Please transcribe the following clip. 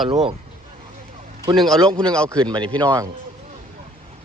ลูก ผู้หนึ่งเอาลงผู้หนึ่งเอาขึ้นมานี่พี่น้อง